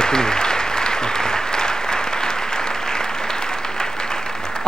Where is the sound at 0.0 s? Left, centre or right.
Left.